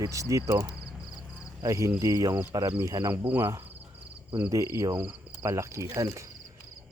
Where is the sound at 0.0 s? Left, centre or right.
Right.